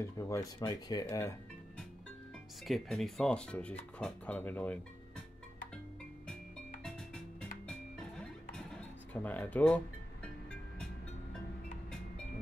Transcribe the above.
Seems to be a way to make it skip any faster, which is quite kind of annoying. Let's come out our door.